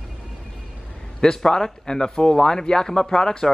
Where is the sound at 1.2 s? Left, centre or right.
Centre.